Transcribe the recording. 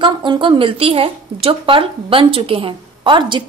उनको मिलती है जो पर्ल बन चुके हैं और जितनी।